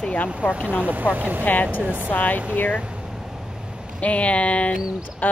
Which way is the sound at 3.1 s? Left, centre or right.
Centre.